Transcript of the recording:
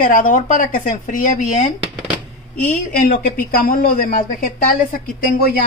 Refrigerador para que se enfríe bien. Y en lo que picamos los demás vegetales, aquí tengo ya